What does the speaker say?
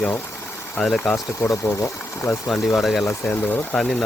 அதில் காஸ்ட்டு கூட போகும். ப்ளஸ் வண்டி வாடகை எல்லாம் சேர்ந்து வரும். தண்ணி.